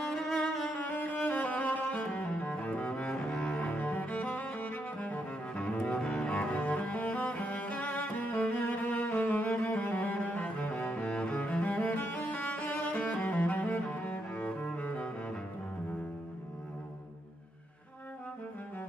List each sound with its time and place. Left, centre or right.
0.1 s music: centre
0.7 s music: left
1.9 s double bass: left
3.5 s cello: left
11.9 s cello: left